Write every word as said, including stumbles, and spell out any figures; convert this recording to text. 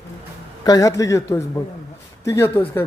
काय ह्यातली घेतोयस बघ, ती घेतोयस काय?